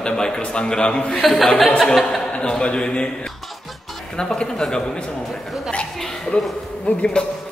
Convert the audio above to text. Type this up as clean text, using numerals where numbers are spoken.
Ada bikers Tangerang, kita berhasil sama baju ini. Kenapa kita nggak gabungin sama mereka? Aduh, lu diem.